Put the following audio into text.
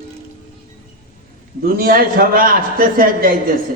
দুনিয়ায় সবাই আসতেছে আর যাইতেছে।